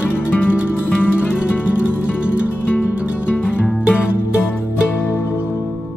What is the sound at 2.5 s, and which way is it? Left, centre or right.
Music, left.